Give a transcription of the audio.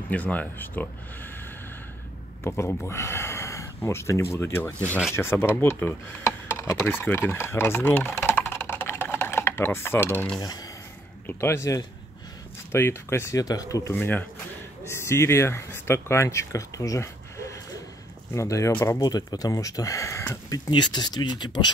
Не знаю, что. Попробую. Может, и не буду делать. Не знаю, сейчас обработаю. Опрыскиватель развел. Рассада у меня. Тут Азия стоит в кассетах. Тут у меня Сирия в стаканчиках тоже. Надо ее обработать, потому что пятнистость, видите, пошла.